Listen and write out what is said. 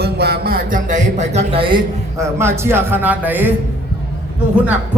บิ่งว่ามาจังใดไปจังใด มาเชียร์คณะใด ผู้นั้น